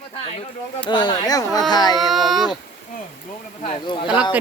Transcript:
ແລ້ວມາถ่ายบอกอยู่ ตลก.